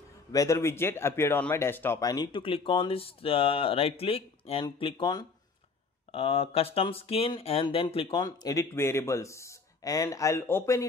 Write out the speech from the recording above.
Weather widget appeared on my desktop. I need to click on this right click and click on custom skin and then click on edit variables, and I'll open it.